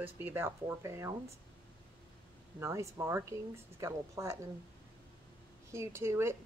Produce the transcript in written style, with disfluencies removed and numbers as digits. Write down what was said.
Supposed to be about 4 pounds. Nice markings. It's got a little platinum hue to it.